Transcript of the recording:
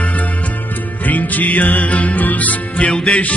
20 anos que eu deixei.